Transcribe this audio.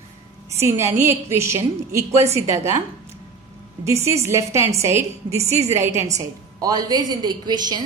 See, in any equation equals ಇದ್ದಾಗ this is left hand side, this is right hand side. Always in the equation.